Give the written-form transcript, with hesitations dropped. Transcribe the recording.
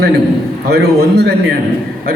അവർ ഒന്ന് തന്നെയാണ്.